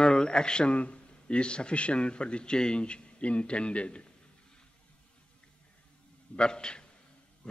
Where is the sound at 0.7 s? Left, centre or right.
Left.